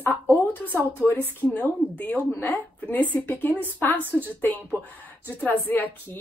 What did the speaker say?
Há outros autores que não deu, né, nesse pequeno espaço de tempo de trazer aqui.